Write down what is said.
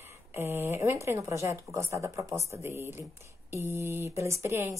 Eu entrei no projeto por gostar da proposta dele e pela experiência.